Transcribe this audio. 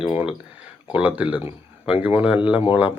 മോള് കൊള്ളത്തില്ലെന്ന്. പങ്കിമോള് നല്ല മോളാ.